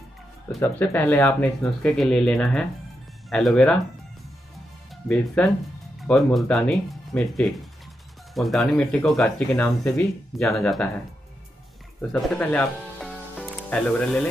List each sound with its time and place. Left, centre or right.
0.6 s speech: centre
5.0 s speech: centre
12.1 s speech: centre